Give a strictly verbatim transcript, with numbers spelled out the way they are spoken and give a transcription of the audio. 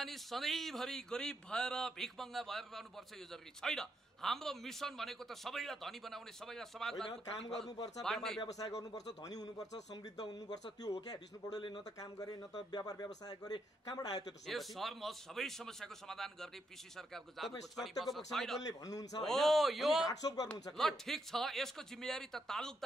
मानिस सधैँभरि गरिब भएर भिखमङ्गा भएर रहनुपर्छ यो जरुरी छैन। हाम्रो मिसन भनेको त सबैलाई धनी बनाउने, सबैलाई समाजमा काम गर्नुपर्छ, व्यापार व्यवसाय गर्नुपर्छ, धनी हुनुपर्छ, समृद्ध हुनुपर्छ, त्यो हो क्या। विष्णु पौडेलले न त काम गरे न त व्यापार व्यवसाय गरे, कहाँबाट आयो त्यो त? ए सर, म सबै समस्याको समाधान गर्ने पीसी सरकारको जादुको छडी सत्यको पक्षमा बोल्ने भन्नुहुन्छ हो, यो ढाकछोप गर्नुहुन्छ। ल ठिक छ, यसको जिम्मेवारी त तालुक।